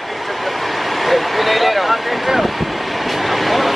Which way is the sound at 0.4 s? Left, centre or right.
Centre.